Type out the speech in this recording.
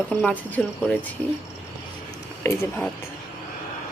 এখন মাছের ঝোল করেছি, এই যে ভাত।